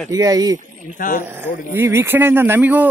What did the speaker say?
ಈಗ ಈ ವೀಕ್ಷಣೆಯಿಂದ ನಮಗೂ.